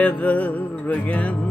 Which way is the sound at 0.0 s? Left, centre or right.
Centre.